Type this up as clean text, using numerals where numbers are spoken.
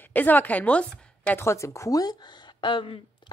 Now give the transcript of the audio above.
Ist aber kein Muss, wäre trotzdem cool.